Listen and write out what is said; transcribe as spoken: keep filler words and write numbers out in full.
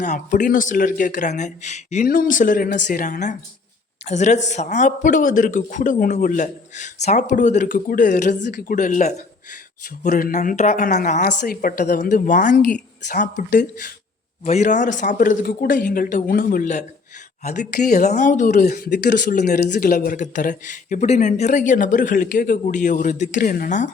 அப்படின்னு சிலர் கேட்குறாங்க. இன்னும் சிலர் என்ன செய்கிறாங்கன்னா, ஹஸ்ரத் சாப்பிடுவதற்கு கூட உணவு இல்லை, சாப்பிடுவதற்கு கூட ரிஸ்க்கு கூட இல்லை, ஸோ ஒரு நன்றாக நாங்கள் ஆசைப்பட்டதை வந்து வாங்கி சாப்பிட்டு வயிறார சாப்பிட்றதுக்கு கூட எங்கள்கிட்ட உணவு இல்லை, அதுக்கு ஏதாவது ஒரு திக்ரு சொல்லுங்கள் ரிஸ்கில் பரக்கத் தர இப்படின்னு நிறைய நபர்கள் கேட்கக்கூடிய ஒரு திக்ரு என்னென்னா.